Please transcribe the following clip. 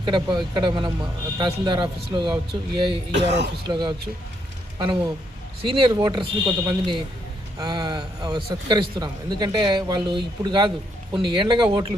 ఇక్కడ మనం తహసీల్దార్ ఆఫీస్లో కావచ్చు, ఈఆర్ ఆఫీస్లో కావచ్చు, మనము సీనియర్ ఓటర్స్ని కొంతమందిని సత్కరిస్తున్నాం. ఎందుకంటే వాళ్ళు ఇప్పుడు కాదు, కొన్ని ఏళ్లగా ఓట్లు.